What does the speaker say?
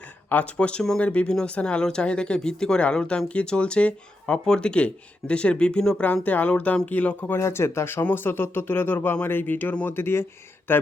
আজ পশ্চিমবঙ্গের বিভিন্ন স্থানে আলুর চাহিদাকে ভিত্তি করে আলুর দাম কী চলছে, অপরদিকে দেশের বিভিন্ন প্রান্তে আলুর দাম কী লক্ষ্য করা যাচ্ছে, তার সমস্ত তথ্য তুলে ধরবো আমার এই ভিডিওর মধ্যে দিয়ে। তাই।